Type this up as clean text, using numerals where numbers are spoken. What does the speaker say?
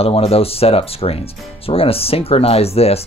Another one of those setup screens. So we're going to synchronize this.